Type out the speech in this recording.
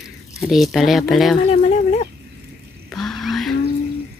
ดีไปแล้ว ไปแล้ว มาแล้ว มาแล้ว มาแล้ว ไป